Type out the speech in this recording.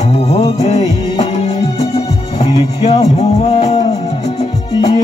हो गई, फिर क्या हुआ ये।